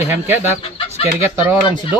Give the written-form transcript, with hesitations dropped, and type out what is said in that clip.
Hem ke dak Sikarigat Taro arong si do.